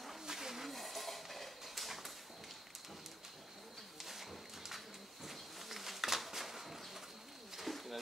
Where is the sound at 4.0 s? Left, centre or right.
Centre.